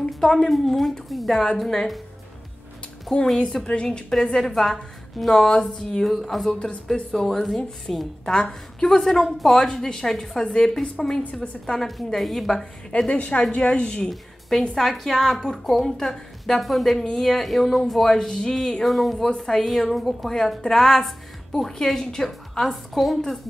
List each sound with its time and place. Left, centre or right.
0.1 s a woman's voice: centre
3.3 s a woman's voice: centre
3.6 s a woman's voice: left; by 8.1 s centre
8.3 s a woman's voice: centre
11.8 s a woman's voice: centre
13.1 s a woman's voice: left
14.8 s a woman's voice: centre
22.9 s a woman's voice: centre